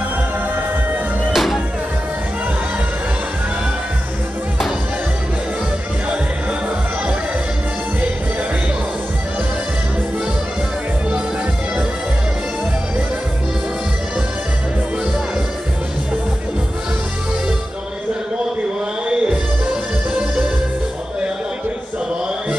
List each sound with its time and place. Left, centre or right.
1.3 s music: centre
19.0 s music: right